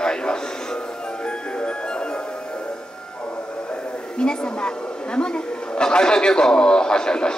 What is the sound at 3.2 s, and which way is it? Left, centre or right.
Speech, left.